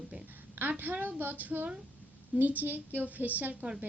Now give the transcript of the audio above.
18 বছর নিচে কেউ ফেসিয়াল করবেন।